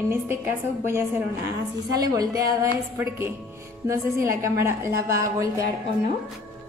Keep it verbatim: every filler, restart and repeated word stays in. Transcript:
En este caso voy a hacer una A. Si sale volteada es porque no sé si la cámara la va a voltear o no.